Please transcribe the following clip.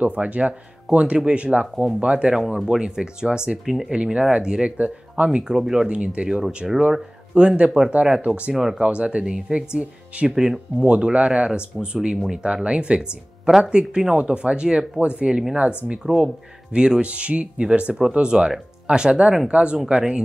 Autofagia contribuie și la combaterea unor boli infecțioase prin eliminarea directă a microbilor din interiorul celulelor, îndepărtarea toxinelor cauzate de infecții și prin modularea răspunsului imunitar la infecții. Practic, prin autofagie pot fi eliminați microbi, virus și diverse protozoare. Așadar, în cazul în care